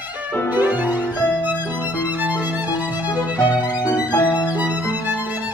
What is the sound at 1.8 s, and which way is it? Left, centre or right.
Music, right.